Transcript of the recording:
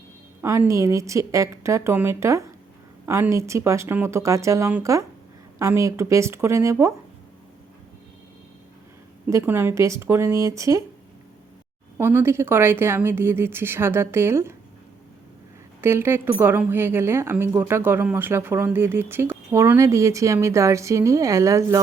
আর নিয়ে নিচ্ছি একটা টমেটো, আর নিচ্ছি 5টা মতো কাঁচা লঙ্কা। আমি একটু পেস্ট করে নেব। দেখুন, আমি পেস্ট করে নিয়েছি। অন্যদিকে কড়াইতে আমি দিয়ে দিচ্ছি সাদা তেল। তেলটা একটু গরম হয়ে গেলে আমি গোটা গরম মশলা ফোড়ন দিয়ে দিচ্ছি। ফোড়নে দিয়েছি আমি দারচিনি, এলাচ।